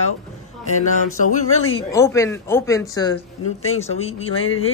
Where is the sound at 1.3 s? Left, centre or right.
Left.